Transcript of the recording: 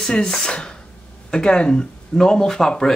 This is, again, normal fabric.